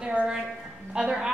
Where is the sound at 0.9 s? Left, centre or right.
Centre.